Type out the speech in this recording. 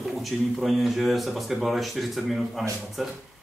Poučení pro ně, že se basketbal hraje 40 minut a ne 20.